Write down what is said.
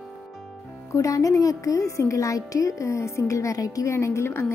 കൂടാണ്ട് നിങ്ങൾക്ക് സിംഗിളായിട്ട് single variety വേണമെങ്കിലും അങ്ങനെ.